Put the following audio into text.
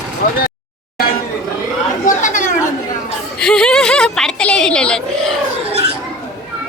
పడతలేదు.